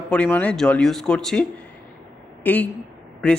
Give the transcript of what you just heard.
পরিমাণে জল ইউজ করছি। এই।